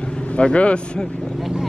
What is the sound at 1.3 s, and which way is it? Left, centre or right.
Vehicle, centre.